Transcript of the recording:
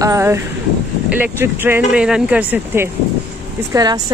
Electric train में run कर सकते हैं। इसका रास्ता।